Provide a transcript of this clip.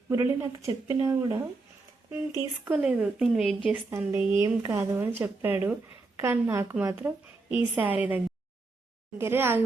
మురళి నాకు చెప్పినా కూడా నేను తీసుకోలేదు. నేను వెయిట్ చేస్తానులే, ఏం కాదు అని చెప్పాడు. కానీ నాకు మాత్రం ఈ శారీ దగ్గరే.